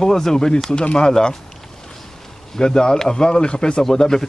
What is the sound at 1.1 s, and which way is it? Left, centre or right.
Speech, centre.